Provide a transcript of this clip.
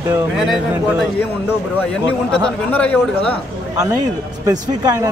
Management quota ఏం ఉండవు bro, అవన్నీ ఉంటే తను విన్నర్ అయ్యేవాడు కదా. అని స్పెసిఫిక్ ఆయన.